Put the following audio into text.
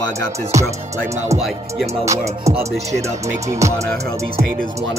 I got this girl like my wife, yeah, my world. All this shit up make me wanna hurl. These haters wanna.